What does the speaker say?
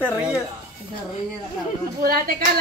Se ríe. Se ríe la cabrón. Apúrate, Carla.